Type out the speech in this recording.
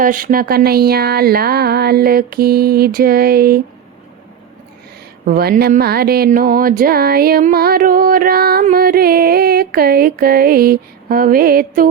કૃષ્ણ કનૈયા લાલ કી જય. વન મારે નો જાય મારો રામ રે, કઈ કઈ હવે તું.